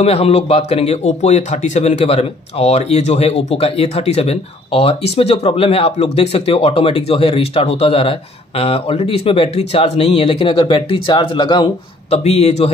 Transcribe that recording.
में हम लोग बात करेंगे Oppo A37 के बारे में। और ये जो है Oppo का A37, और इसमें जो प्रॉब्लम है आप लोग देख सकते हो ऑटोमेटिक जो है रीस्टार्ट होता जा रहा है। ऑलरेडी इसमें बैटरी चार्ज नहीं है, लेकिन अगर बैटरी चार्ज लगाऊं तब भी ये जो है।